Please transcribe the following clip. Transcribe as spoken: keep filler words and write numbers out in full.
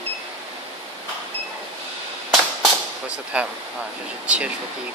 First time 啊，这是切除第一。